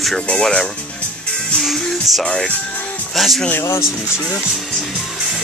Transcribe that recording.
Sure, but whatever. Sorry. That's really awesome. You see this?